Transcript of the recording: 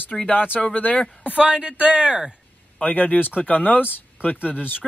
Three dots over there. Find it there. All you gotta do is click on those, click the description.